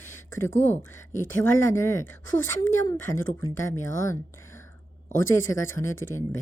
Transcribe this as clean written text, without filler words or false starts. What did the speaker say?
그리고 이 대환란을 후 3년 반으로 본다면 어제 제가 전해드린